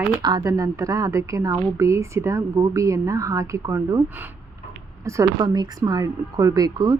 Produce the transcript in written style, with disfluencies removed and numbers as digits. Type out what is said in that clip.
ಆದ ನಂತರ ಅದಕ್ಕೆ ನಾವು ಬೇಯಿಸಿದ ಗೋಬಿಯನ್ನು ಹಾಕಿಕೊಂಡು ಸ್ವಲ್ಪ ಮಿಕ್ಸ್ ಮಾಡಿಕೊಳ್ಬೇಕು.